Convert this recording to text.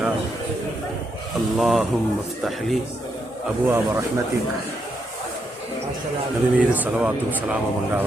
அல்லாஹும் இஃப்தஹ் லி அபுவாப ரஹ்மதிக். நபி மீது ஸலவாத்தும் சலாமும் உண்டாவதாக.